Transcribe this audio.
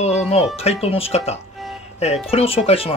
の解凍の仕方、これを紹介しま